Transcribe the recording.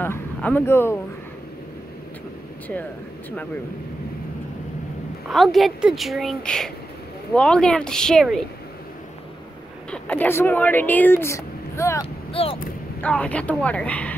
I'm gonna go to my room. I'll get the drink. We're all gonna have to share it. I got some water, dudes. Oh, I got the water.